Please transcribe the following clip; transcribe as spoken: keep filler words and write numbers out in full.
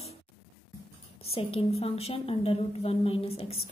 Second function under root one minus x.